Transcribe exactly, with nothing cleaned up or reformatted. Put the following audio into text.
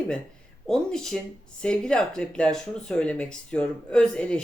Mi? Onun için sevgili akrepler şunu söylemek istiyorum. Öz eleştiri.